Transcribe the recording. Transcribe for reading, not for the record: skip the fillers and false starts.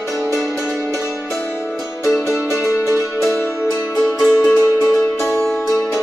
(no speech)